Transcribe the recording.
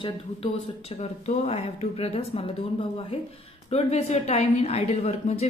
धुतो, स्वच्छ करतो. I have two brothers. मला दोन भाऊ आहेत. Don't waste your time in idle work. म्हणजे.